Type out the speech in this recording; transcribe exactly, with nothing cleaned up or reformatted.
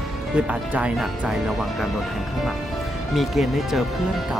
อึดอัดใจหนักใจระวังการโดนแทงข้างหลัง มีเกณฑ์ได้เจอเพื่อนเก่า